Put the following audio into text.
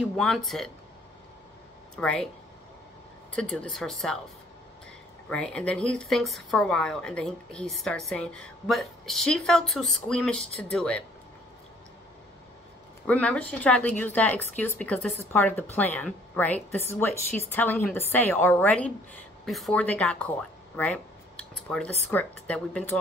Wanted, right, to do this herself, right? And then he thinks for a while, and then he starts saying, but she felt too squeamish to do it. Remember, she tried to use that excuse because this is part of the plan, right? This is what she's telling him to say already before they got caught, right? It's part of the script that we've been talking.